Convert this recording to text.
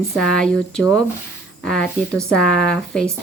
Sa YouTube at dito sa Facebook.